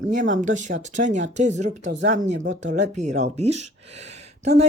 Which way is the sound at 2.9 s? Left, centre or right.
Right.